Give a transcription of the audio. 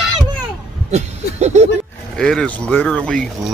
It is literally